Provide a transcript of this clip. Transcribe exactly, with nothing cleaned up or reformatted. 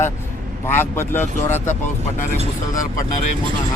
भाग बदलत जोराचा पाऊस पडणार आहे, मुसळधार पडणार आहे, म्हणून.